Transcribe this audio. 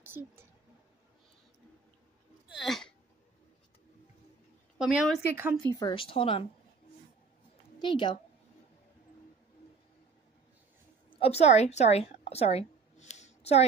Cute. Let me always get comfy first. Hold on. There you go. Oh, sorry. Sorry. Sorry. Sorry.